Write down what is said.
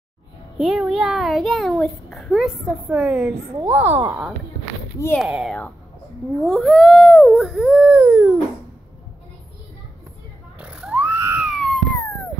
Here we are again with Christopher's log. Yeah. Woohoo! Woohoo!